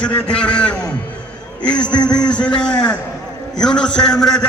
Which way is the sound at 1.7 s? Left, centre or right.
Left.